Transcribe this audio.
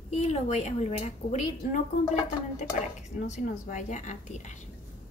Y lo voy a volver a cubrir, no completamente para que no se nos vaya a tirar.